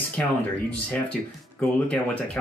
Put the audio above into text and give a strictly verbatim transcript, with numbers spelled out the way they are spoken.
Calendar. You just have to go look at what that